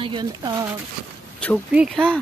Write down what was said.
Gönder. Aa, Çok büyük ha.